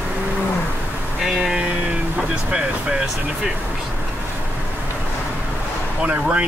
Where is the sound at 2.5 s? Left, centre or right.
Centre.